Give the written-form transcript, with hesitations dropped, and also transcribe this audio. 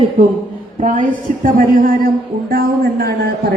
പ്രായശ്ചിത്ത പരിഹാരം ഉണ്ടാവുമെന്നാണ്.